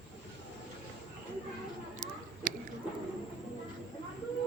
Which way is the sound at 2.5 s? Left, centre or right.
Right.